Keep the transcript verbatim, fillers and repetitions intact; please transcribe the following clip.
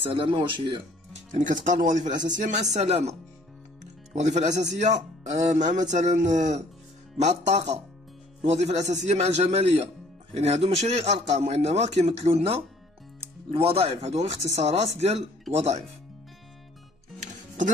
السلامة واش هي، يعني كتقارن الوظيفة الأساسية مع السلامة، الوظيفة الأساسية مع مثلا مع الطاقة، الوظيفة الأساسية مع الجمالية. يعني هادو ماشي غير أرقام، وإنما كيمثلوا لنا الوظائف، هادو غير اختصارات ديال الوظائف.